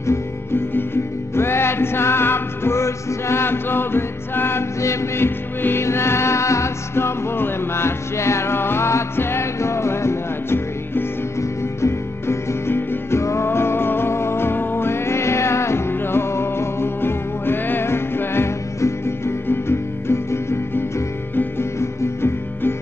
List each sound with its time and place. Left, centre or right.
1.3 s music: left